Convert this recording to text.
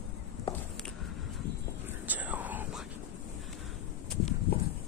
जय हो।